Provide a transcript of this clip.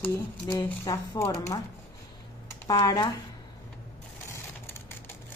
Aquí de esta forma para